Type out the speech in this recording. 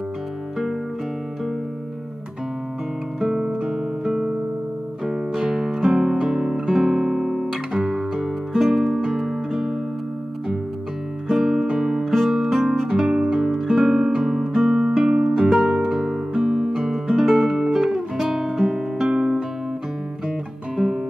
(no speech)